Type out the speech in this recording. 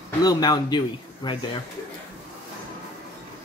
A little Mountain Dewy right there.